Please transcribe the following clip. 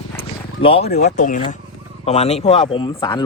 ล้อก็ถือว่าตรงอยู่นะ ประมาณนี้เพราะว่าผมสาร